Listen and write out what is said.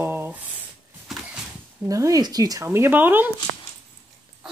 Nice. Can you tell me about them?